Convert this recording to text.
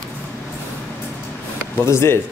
Wat is dit?